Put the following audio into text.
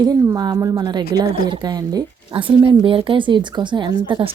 ఇది మామూలు మన రెగ్యులర్ బీరకాయ అండి. అసలు మేము బీరకాయ సీడ్స్ కోసం ఎంత